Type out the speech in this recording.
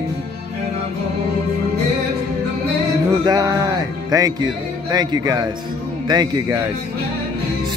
And I won't forget the man who died. Thank you. Thank you guys. Thank you guys.